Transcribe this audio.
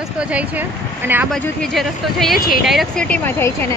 રસ્તો જાય છે અને આ બાજુથી જે રસ્તો જઈએ છીએ એ ડાયરેક્ટ સિટીમાં જાય છે. અને